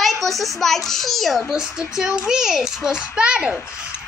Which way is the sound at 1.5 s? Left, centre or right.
Centre.